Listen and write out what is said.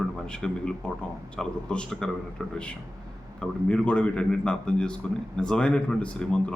మనిషిగా మిగిలిపోవటం చాలా దురదృష్టకరమైనటువంటి విషయం. కాబట్టి మీరు కూడా వీటన్నిటిని అర్థం చేసుకుని నిజమైనటువంటి శ్రీమంతులు.